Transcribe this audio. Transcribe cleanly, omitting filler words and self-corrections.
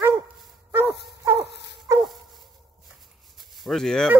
Where's he at,